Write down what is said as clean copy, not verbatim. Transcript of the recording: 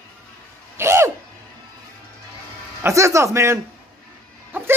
Assist us, man!